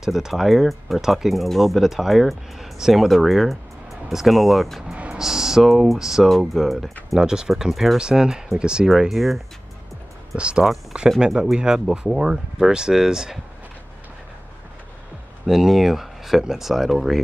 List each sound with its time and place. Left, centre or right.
0.0 s speech: centre
7.2 s speech: centre
8.0 s speech: centre
9.1 s speech: centre
10.3 s speech: right
10.6 s speech: centre
15.4 s speech: centre